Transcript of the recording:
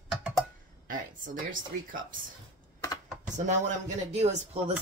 All right, so there's 3 cups. So now what I'm gonna do is pull this